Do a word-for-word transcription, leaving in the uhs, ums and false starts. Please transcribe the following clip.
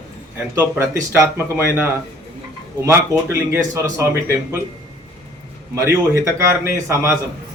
ఎంతో ప్రతిష్టాత్మకమైన ఉమా కోటిలింగేశ్వర స్వామి టెంపుల్ మరియు హితకారిణి సమాజం.